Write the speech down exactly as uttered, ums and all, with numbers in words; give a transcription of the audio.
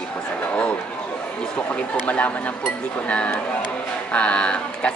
Po sa loob. Gusto ko rin po malaman ng publiko na ah, kasi.